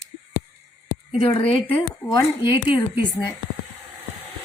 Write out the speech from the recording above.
இதோட ரேட்டு 180 ருபீஸ்ங்க.